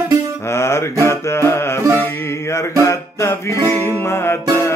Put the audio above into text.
Αργά τα βήματα.